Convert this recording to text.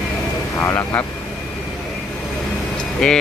เอาละครับ